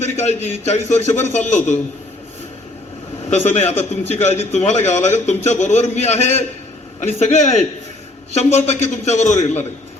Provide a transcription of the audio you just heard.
तरी काळजी, 40 वर्ष बरं चाललं होतं. तसं नाही, आता तुमची काळजी तुम्हाला घ्यावं लागेल. तुमच्या बरोबर मी आहे आणि सगळे आहेत, 100% तुमच्या बरोबर येणार आहे.